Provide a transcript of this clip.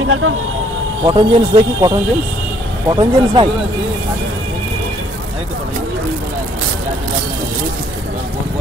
Cotton jeans দেখি, cotton jeans, cotton jeans নাই।